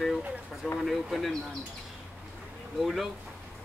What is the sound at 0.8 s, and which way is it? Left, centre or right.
Speech, centre.